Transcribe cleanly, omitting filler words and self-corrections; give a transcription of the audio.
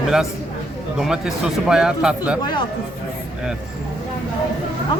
Biraz domates sosu bayağı tatlı. Bayağı tuzsuz. Evet. Ama